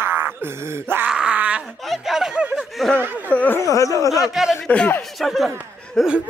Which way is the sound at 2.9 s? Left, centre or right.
Right.